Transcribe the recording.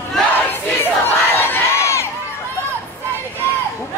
No excuse for violent men! Say it again!